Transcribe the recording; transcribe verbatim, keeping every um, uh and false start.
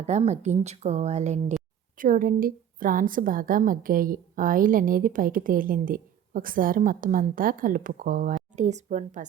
బాగా మగ్గించుకోవాలండి. చూడండి, ప్రాన్స్ బాగా మగ్గాయి. ఆయిల్ అనేది పైకి తేలింది. ఒకసారి మొత్తం అంతా కలుపుకోవాలి. టీ స్పూన్ పసుపు.